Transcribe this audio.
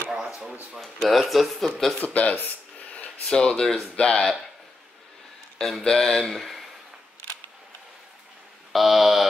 Oh, that's always fun. That's the best. So there's that, and then.